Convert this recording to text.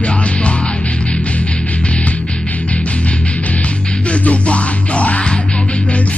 Vitu fatto.